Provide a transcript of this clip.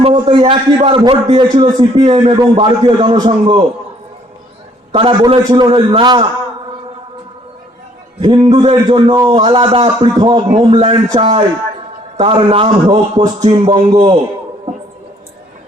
সম্ভবত একইবার ভোট দিয়েছিল সিপিএম এবং ভারতীয় জনসংঘ। তারা বলেছিল না, হিন্দুদের জন্য আলাদা পৃথক হোমল্যান্ড চাই, তার নাম হোক পশ্চিমবঙ্গ।